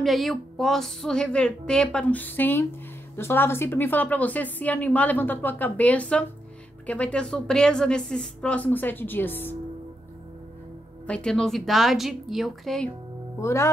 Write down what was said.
Aí eu posso reverter para um 100. Deus falava assim para mim, falar para você, se animar, levantar tua cabeça, porque vai ter surpresa nesses próximos 7 dias. Vai ter novidade e eu creio.